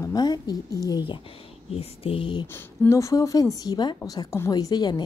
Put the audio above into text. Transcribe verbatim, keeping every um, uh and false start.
Mamá y, y ella. Este, no fue ofensiva, o sea, como dice Janet.